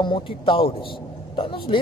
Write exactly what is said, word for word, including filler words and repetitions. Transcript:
Monte Taurus. Está nos livros.